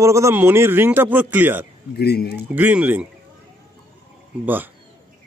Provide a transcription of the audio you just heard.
বড় কথা, মনির রিংটা পুরো clear, green ring, green ring. বাহ।